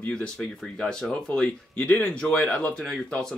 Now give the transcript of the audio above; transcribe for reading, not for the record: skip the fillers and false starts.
Review this figure for you guys. So hopefully you did enjoy it. I'd love to know your thoughts on